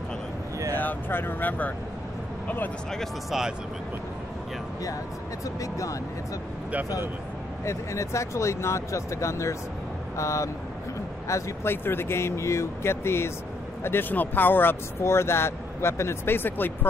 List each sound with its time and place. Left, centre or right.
0.7 s speech: left
3.3 s speech: centre
5.6 s speech: left
7.6 s speech: left
11.6 s speech: left